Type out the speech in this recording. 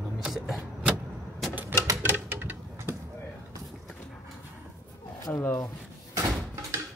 の店。Hello.